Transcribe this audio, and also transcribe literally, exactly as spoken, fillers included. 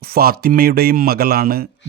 ഫാത്തിമയുടെയും മകളാണ്.